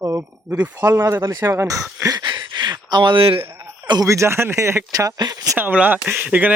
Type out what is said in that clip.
যদি ফল না দেয় তাহলে সে বাগান। আমাদের অভিযানে একটা আমরা এখানে।